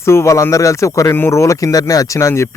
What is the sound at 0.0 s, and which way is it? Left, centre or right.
Speech, left.